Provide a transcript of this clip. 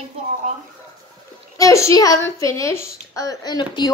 If she haven't finished in a few.